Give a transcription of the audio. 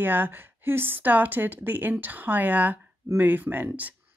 who started the entire movement.